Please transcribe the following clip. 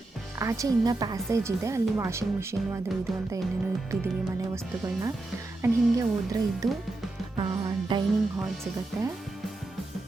ಆಚೆ ಇನ್ನೂ ಪ್ಯಾಸೇಜ್ ಇದೆ, ಅಲ್ಲಿ ವಾಷಿಂಗ್ ಮಿಷಿನು ಅದು ಇದು ಅಂತ ಏನೇನೋ ಇಟ್ಟಿದ್ದೀವಿ ಮನೆ ವಸ್ತುಗಳನ್ನ. ಆ್ಯಂಡ್ ಹೀಗೆ ಹೋದರೆ ಇದು ಡೈನಿಂಗ್ ಹಾಲ್ ಸಿಗುತ್ತೆ.